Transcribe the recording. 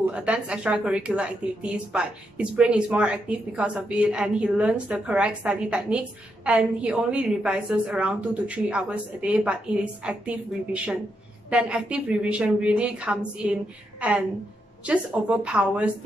Attends extracurricular activities, but his brain is more active because of it, and he learns the correct study techniques, and he only revises around 2 to 3 hours a day, but it is active revision. Then active revision really comes in and just overpowers.